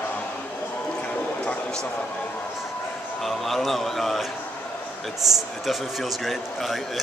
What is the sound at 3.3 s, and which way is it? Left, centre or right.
A man's voice, centre.